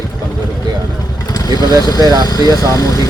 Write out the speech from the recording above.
പങ്കെടുക്കുകയാണ്. ഈ പ്രദേശത്തെ രാഷ്ട്രീയ, സാമൂഹിക